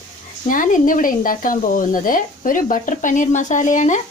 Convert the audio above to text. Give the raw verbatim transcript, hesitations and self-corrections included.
ഞാൻ ഇന്നിവിടെ ഉണ്ടാക്കാൻ പോകുന്നത് ഒരു ബട്ടർ പനീർ മസാലയാണ്.